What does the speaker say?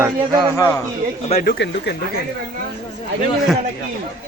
হ্যাঁ ভাই, ঢুকেন ঢুকেন ঢুকেন।